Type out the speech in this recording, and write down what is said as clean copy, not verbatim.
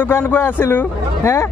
ଦୋକାନକୁ ଆସିଲୁ। ହେଁ।